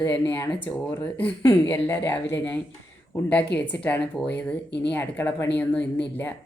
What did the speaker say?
തന്നെയാണ് ചോറ് എല്ലാം രാവിലെ ഞാൻ ഉണ്ടാക്കി വെച്ചിട്ടാണ് പോയത്. ഇനി അടുക്കള പണിയൊന്നും ഇന്നില്ല.